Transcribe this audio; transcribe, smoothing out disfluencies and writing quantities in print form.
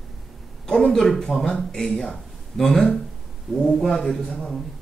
검은 돌을 포함한 A야. 너는 5가 돼도 상관없니?